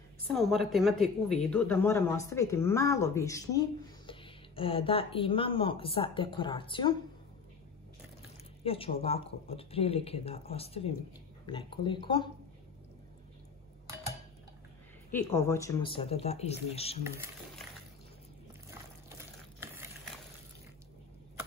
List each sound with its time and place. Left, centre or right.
0.3 s speech: centre
8.6 s speech: centre
15.3 s speech: centre
17.0 s speech: centre
18.7 s a sound: centre